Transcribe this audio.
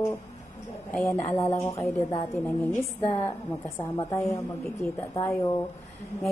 Ayan, naalala ko kayo dati nangingisda, magkasama tayo, magkikita tayo.